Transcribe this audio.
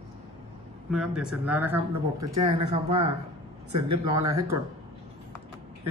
เมื่ออัปเดตเสร็จแล้วนะครับ ระบบจะแจ้งนะครับว่าเสร็จเรียบร้อยแล้วให้กด